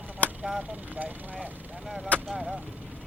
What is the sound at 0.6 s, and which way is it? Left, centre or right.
Speech, right.